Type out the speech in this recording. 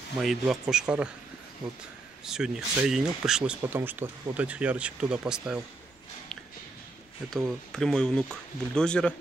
Мои два кошкара. Вот сегодня их соединил, пришлось, потому что вот этих ярочек туда поставил. Это прямой внук бульдозера.